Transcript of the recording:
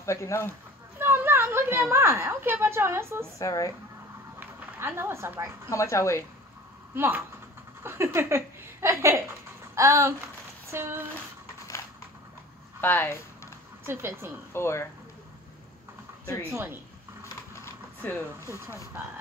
Fucking know. No, I'm not. I'm looking at mine. I don't care about your answers. It's all right. I know it's all right. How much I weigh? Mom. 2, 5, 215, 4, 3, 220, 2, 225.